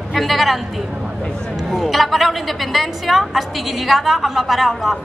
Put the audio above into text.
Hem de garantir que la paraula independència estigui lligada amb la paraula.